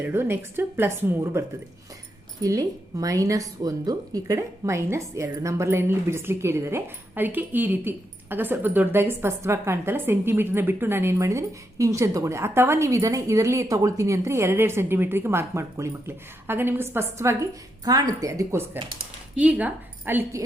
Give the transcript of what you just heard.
2, next +3 ಬರ್ತದೆ. ಇಲ್ಲಿ -1, ಈ ಕಡೆ -2. ನಂಬರ್ ಲೈನಲ್ಲಿ ಬಿಡಿಸ್ಲಿಕ್ಕೆ ಹೇಳಿದ್ದಾರೆ, ಅದಕ್ಕೆ ಈ ರೀತಿ. ಆಗ ಸ್ವಲ್ಪ ದೊಡ್ಡದಾಗಿ ಸ್ಪಷ್ಟವಾಗಿ ಕಾಣ್ತಲ್ಲ. ಸೆಂಟಿಮೀಟರ್ನ ಬಿಟ್ಟು ನಾನು ಏನು ಮಾಡಿದ್ದೀನಿ, ಇಂಚನ್ನು ತಗೊಂಡೆ. ಅಥವಾ ನೀವು ಇದನ್ನು ಇದರಲ್ಲಿ ತಗೊಳ್ತೀನಿ ಅಂದರೆ 2-2 ಸೆಂಟಿಮೀಟರ್ಗೆ ಮಾರ್ಕ್ ಮಾಡ್ಕೊಳ್ಳಿ ಮಕ್ಕಳೇ. ಆಗ ನಿಮಗೆ ಸ್ಪಷ್ಟವಾಗಿ ಕಾಣುತ್ತೆ. ಅದಕ್ಕೋಸ್ಕರ ಈಗ ಅಲ್ಲಿ.